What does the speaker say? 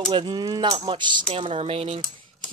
With not much stamina remaining,